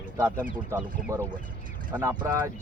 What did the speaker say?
રાધનપુર તાલુકો, બરોબર. અને આપણા